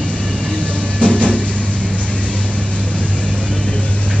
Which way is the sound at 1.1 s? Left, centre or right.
Right.